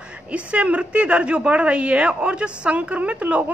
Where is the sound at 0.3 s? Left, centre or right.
Right.